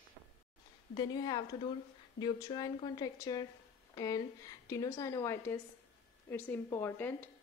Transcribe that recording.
Then you have to do Dupuytren contracture and tenosynovitis. It's important.